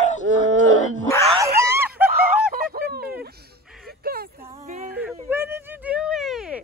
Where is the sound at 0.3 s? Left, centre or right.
Right.